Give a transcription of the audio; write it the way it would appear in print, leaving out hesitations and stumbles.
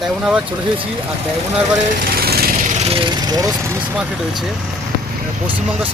Diamond Harbour চলে এসেছি। আর diamond হারবারের যে বড় ফিশ মার্কেট রয়েছে, পশ্চিমবঙ্গের।